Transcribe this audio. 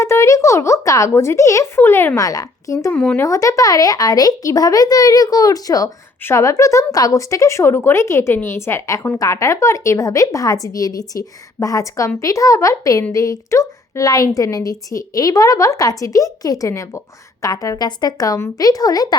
তৈরি করব কাগজ দিয়ে ফুলের মালা। কিন্তু মনে হতে পারে, আরে কিভাবে তৈরি করছো? সবার প্রথম কাগজটাকে সরু করে কেটে নিয়েছি, আর এখন কাটার পর এভাবে ভাঁজ দিয়ে দিচ্ছি। ভাঁজ কমপ্লিট হওয়ার পর পেন দিয়ে একটু লাইন টেনে দিচ্ছি, এই বরাবর কাঁচি দিয়ে কেটে নেব। কাটার কাজটা কমপ্লিট হলে।